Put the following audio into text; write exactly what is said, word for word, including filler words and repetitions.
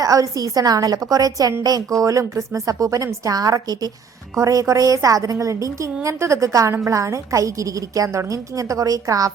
ഒരു സീസൺ ആണല്ലോ. അപ്പോൾ കുറേ ചെണ്ടയും കോലും ക്രിസ്മസ് അപ്പൂപ്പനും സ്റ്റാറൊക്കെ ആയിട്ട് കുറേ കുറേ സാധനങ്ങളുണ്ട്. എനിക്ക് ഇങ്ങനത്തതൊക്കെ കാണുമ്പോഴാണ് കൈ കിരികിരിക്കാൻ തുടങ്ങി. എനിക്ക് ഇങ്ങനത്തെ കുറേ ക്രാഫ്റ്റ്.